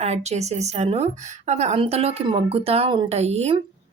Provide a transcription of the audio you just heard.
Add చేసేసాను. అవి అంతలోకి మగ్గుతూ ఉంటాయి.